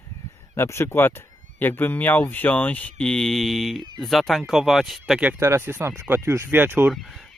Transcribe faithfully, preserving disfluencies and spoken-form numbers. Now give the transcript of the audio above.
Na przykład jakbym miał wziąć i zatankować, tak jak teraz jest na przykład już wieczór,